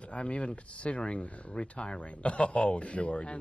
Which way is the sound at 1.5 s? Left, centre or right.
Left.